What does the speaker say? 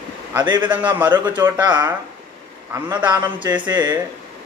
అదేవిధంగా మరొక చోట అన్నదానం చేసే.